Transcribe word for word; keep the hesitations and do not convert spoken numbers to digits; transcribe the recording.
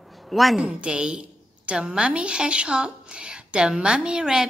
One day, the mummy hedgehog, the mummy rabbit.